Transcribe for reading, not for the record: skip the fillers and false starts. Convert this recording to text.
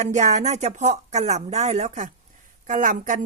กันยาน่าจะเพาะกระหล่ำได้แล้วค่ะ กระหล่ำกัน